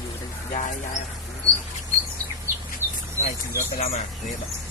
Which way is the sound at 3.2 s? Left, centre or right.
Right.